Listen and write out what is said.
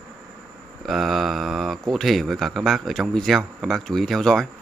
Cụ thể với cả các bác ở trong video, các bác chú ý theo dõi.